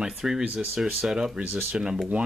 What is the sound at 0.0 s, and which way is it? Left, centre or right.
Speech, centre.